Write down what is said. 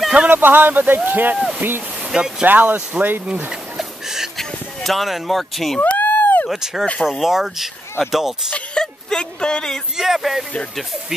Coming up behind, but they can't beat the ballast-laden Donna and Mark team. Woo! Let's hear it for large adults. Big booties. Yeah, baby. They're defeated.